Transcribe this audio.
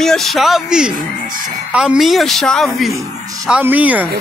Minha chave! A minha chave! A minha!